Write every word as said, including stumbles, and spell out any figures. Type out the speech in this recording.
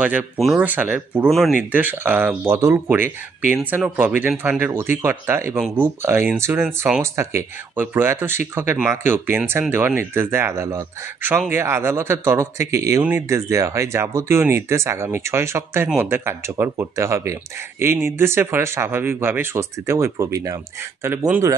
হাজার পনেরো সালের পুরনো নির্দেশ বদল করে পেনশন ও প্রভিডেন্ট ফান্ডের অধিকর্তা এবং গ্রুপ ইন্স্যুরেন্স সংস্থাকে ওই প্রয়াত শিক্ষকের মাকেও পেনশন দেওয়ার নির্দেশ দেয় আদালত। সঙ্গে আদালতের তরফ থেকে এও নির্দেশ দেওয়া হয়, যাবতীয় নির্দেশ আগামী ছয় সপ্তাহের মধ্যে কার্যকর করতে হবে। এই নির্দেশের ফলে স্বাভাবিকভাবে স্বস্তিতে ওই প্রবীণা। তাহলে বন্ধুরা।